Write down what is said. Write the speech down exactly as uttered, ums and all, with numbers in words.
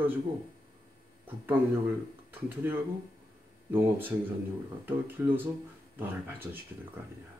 가지고 국방력을 튼튼히 하고 농업 생산력을 갖다가 길러서 나라를 발전시켜야 될 거 아니냐.